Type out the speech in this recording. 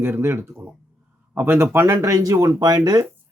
இங்கேருந்து எடுத்துக்கணும். அப்போ இந்த 12.5 இன்ச்சு 1 பாயிண்ட்டு.